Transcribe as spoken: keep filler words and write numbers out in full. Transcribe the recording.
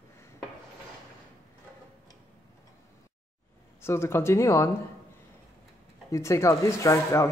So to continue on, you take out this drive belt.